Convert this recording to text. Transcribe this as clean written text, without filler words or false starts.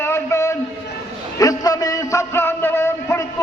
আসবেন ইসলামী ছাত্র আন্দোলন ফরিদপুর।